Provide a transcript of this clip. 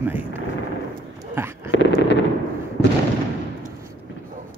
Made.